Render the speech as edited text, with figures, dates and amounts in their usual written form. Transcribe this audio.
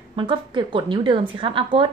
มันก็กดนิ้วเดิมสิครับเอากด